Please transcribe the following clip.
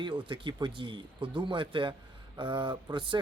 Такі події. Подумайте про це.